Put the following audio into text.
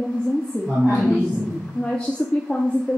Vencer. Amém. Nós te suplicamos em teu